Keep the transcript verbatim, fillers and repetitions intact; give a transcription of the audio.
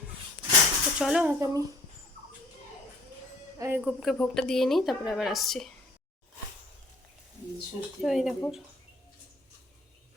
তো চলো, আগে আমি এই গপুকে ভোগটা দিয়ে নিই, তারপরে আবার আসছি। তো এই দেখো।